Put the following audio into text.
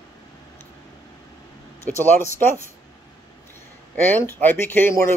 It's a lot of stuff. And I became one of